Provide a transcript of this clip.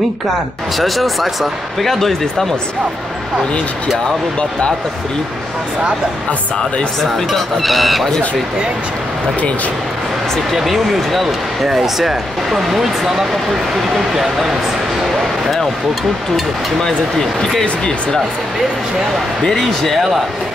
Vem, cara. Só enchendo o saco só. Vou pegar dois desses, tá, moça? Bolinha de quiabo, batata frita. Assada? Assada, isso, não é frita. Batata quase frita. Tá quente. Esse aqui é bem humilde, né, Lu? É, esse é. Vou pôr muito, senão dá pra pôr tudo que eu quero, né, moça? É, um pouco com tudo. O que mais aqui? O que que é isso aqui, será? Esse é berinjela. Berinjela.